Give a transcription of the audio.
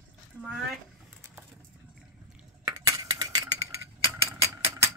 うまい。